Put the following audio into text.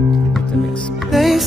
Let them explore.